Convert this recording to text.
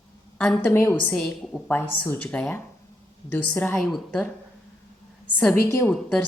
अंत में उसे एक उपाय सूझ गया। दूसरा है उत्तर। सभी के उत्तर।